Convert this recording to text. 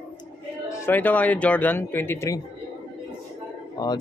So ito mga Jordan 23.